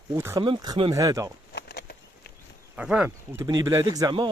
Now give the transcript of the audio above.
وتخمم تخمم هذا، راك فاهم، وتبني بلادك زعما.